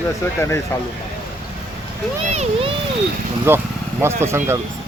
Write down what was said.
છે કે નહીં ચાલુમાં? જો મસ્ત શણગાર.